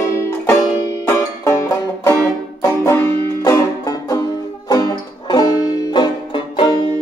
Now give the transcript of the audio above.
(no speech)